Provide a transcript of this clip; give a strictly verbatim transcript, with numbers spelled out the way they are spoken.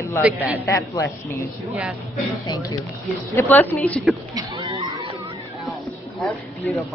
Love that. That blessed me. Yes. Thank you. It blessed me too. That's beautiful.